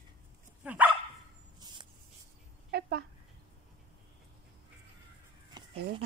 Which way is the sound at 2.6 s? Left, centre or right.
Right.